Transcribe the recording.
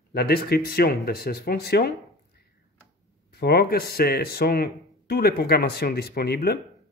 La description de ces fonctions. Prog, ce sont toutes les programmations disponibles.